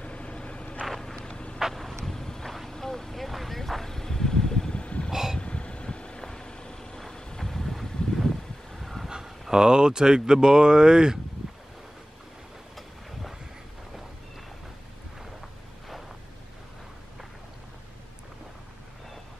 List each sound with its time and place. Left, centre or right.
0.0 s vehicle: left
0.8 s vehicle: centre
1.3 s vehicle: left
1.6 s vehicle: centre
4.7 s vehicle: left
5.1 s vehicle: centre
5.4 s vehicle: left; by 9.1 s centre
9.5 s speech: centre